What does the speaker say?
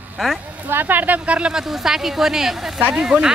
हाँ? तू अपार्दम करल मत, तू साकी कोनी। साकी कोनी।